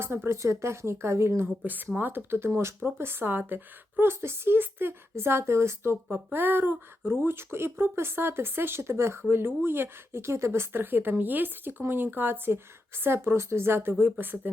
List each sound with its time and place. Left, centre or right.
0.0 s speech: right
1.6 s speech: right